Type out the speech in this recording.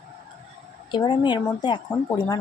এবার আমি এর মধ্যে এখন পরিমাণ